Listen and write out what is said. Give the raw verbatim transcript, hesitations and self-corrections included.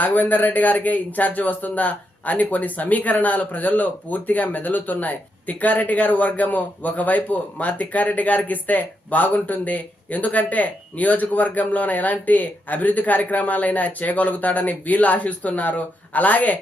రాఘవేందర్ రెడ్డి గారికి ఇన్ఛార్జ్ వస్తుందా అని కొన్ని సమీకరణాలు ప్రజల్లో పూర్తిగా మెదులుతున్నాయి. తిక్కారెడ్డి గారి వర్గము ఒకవైపు మా తిక్కారెడ్డి గారికి ఇస్తే బాగుంటుంది, ఎందుకంటే నియోజకవర్గంలోన ఎలాంటి అభివృద్ధి కార్యక్రమాలైనా చేయగలుగుతాడని వీళ్ళు ఆశిస్తున్నారు. అలాగే.